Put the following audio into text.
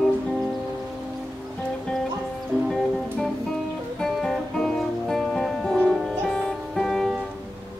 (no speech)